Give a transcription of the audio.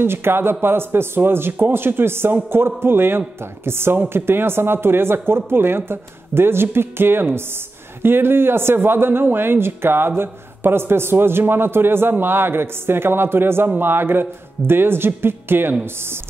Indicada para as pessoas de constituição corpulenta, que têm essa natureza corpulenta desde pequenos. E a cevada não é indicada para as pessoas de uma natureza magra, que têm aquela natureza magra desde pequenos.